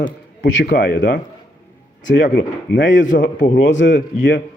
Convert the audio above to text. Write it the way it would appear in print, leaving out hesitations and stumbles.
почекає, да? Це як? В неї погрози є.